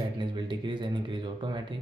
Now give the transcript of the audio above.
Brightness will decrease and increase automatic.